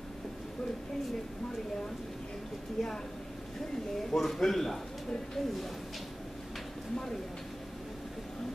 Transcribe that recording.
ܦܘܪܦܠܗ ܒܡܪܝܐ ܕܝܥܩܘܒ ܟܠܗ. ܦܘܪܦܠܗ. ܦܘܪܦܠܗ ܒܡܪܝܐ.